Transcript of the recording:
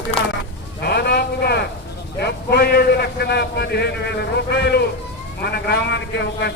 దాదాపుగా 77,15,000 రూపాయలు మన గ్రామానికి అవకాశం.